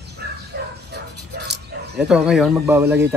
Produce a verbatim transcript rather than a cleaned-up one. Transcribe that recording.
Ito ngayon, magbabalagay tayo.